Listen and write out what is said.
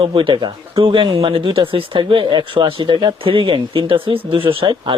90 টাকা। 2 গ্যাং মানে দুইটা সুইচ থাকবে 180 টাকা। 3 গ্যাং তিনটা সুইচ 260। আর